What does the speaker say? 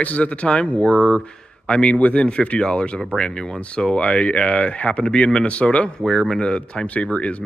Prices at the time were, I mean, within $50 of a brand new one. So I happened to be in Minnesota, where Timesaver is